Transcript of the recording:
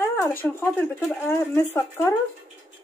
علشان خاطر بتبقى مسكره.